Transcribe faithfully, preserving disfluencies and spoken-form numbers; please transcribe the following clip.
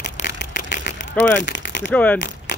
Go ahead. Just go ahead.